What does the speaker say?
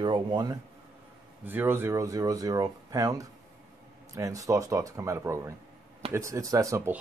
010000 pound and star star to come out of programming. It's that simple.